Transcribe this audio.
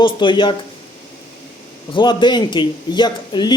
Просто як гладенький, як.